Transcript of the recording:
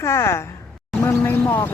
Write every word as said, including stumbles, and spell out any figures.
ค่ะ เมืองในหมอก